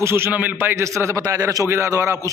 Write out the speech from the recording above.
सूचना मिल पाई जिस तरह से बताया जा रहा है चौकीदार द्वारा आपको?